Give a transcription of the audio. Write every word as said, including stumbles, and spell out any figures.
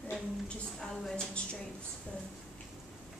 Um, just alleyways and streets for.